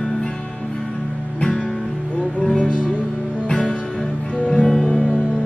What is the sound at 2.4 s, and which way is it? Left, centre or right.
Music, left.